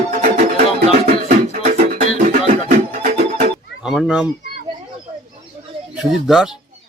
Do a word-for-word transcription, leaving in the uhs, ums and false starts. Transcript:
এবং রাষ্ট্রীয় স্বয়ংসেবক সংঘের বিভাগ। আমার নাম সুজিত দাস।